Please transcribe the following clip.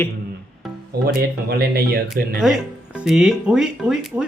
Overdress ผมก็เล่นได้เยอะขึ้นนะ เฮ้ย สี อุ้ยอุ้ยอุ้ย